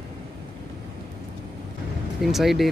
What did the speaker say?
Inside.